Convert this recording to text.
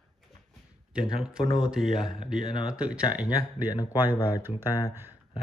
Chuyển sang phono thì đĩa nó tự chạy nhá, đĩa nó quay và chúng ta.